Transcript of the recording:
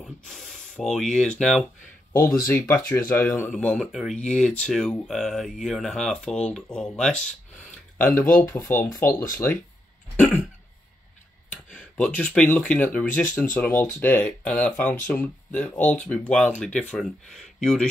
4 years now. All the Z batteries I own at the moment are a year to a year and a half old or less, and they've all performed faultlessly. But just been looking at the resistance on them all today, and I found some, they're all to be wildly different. You would